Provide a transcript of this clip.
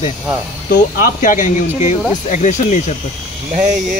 हाँ। तो आप क्या कहेंगे उनके इस एग्रेशन नेचर पर? मैं ये